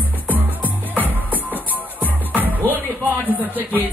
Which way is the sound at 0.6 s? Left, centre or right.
Right.